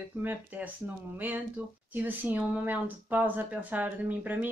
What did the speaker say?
que me apetece no momento. Tive assim um momento de pausa a pensar de mim para mim.